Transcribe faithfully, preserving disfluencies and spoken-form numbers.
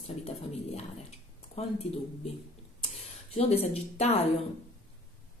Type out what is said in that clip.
Vita familiare. Quanti dubbi. Ci sono dei Sagittario.